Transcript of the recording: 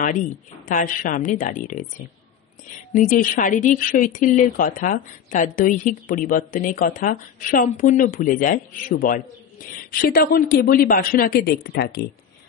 নারী তার সামনে দাঁড়িয়ে রয়েছে। নিজের শারীরিক শৈথিল্যের কথা, তার দৈহিক পরিবর্তনের কথা সম্পূর্ণ ভুলে যায় সুবল। সে তখন কেবলই বাসনাকে দেখতে থাকে।